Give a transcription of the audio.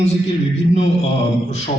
মিউজিকের বিভিন্ন।